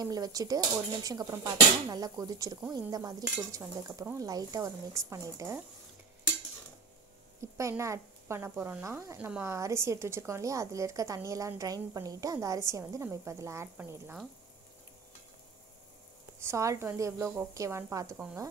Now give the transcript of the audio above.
ஃப்ளேமில் வச்சுட்டு ஒரு நிமிஷத்துக்கு அப்புறம் பார்த்தீங்கன்னா நல்லா கொதிச்சிருக்கும். இந்த மாதிரி கொதிச்சு வந்ததுக்கப்புறம் லைட்டாக ஒரு மிக்ஸ் பண்ணிவிட்டு இப்போ என்ன ஆட் பண்ண போகிறோன்னா, நம்ம அரிசி எடுத்து வச்சுருக்கோம் இல்லையா, அதில் இருக்க தண்ணியெல்லாம் ட்ரைன் பண்ணிவிட்டு அந்த அரிசியை வந்து நம்ம இப்போ அதில் ஆட் பண்ணிடலாம். சால்ட் வந்து எவ்வளோ ஓகேவான்னு பார்த்துக்கோங்க.